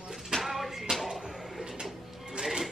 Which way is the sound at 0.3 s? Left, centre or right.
Centre.